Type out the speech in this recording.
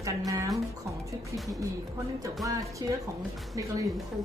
กันน้ำของชุด PPE เพราะเนื่องจากว่าเชื้อของในกรณีของโค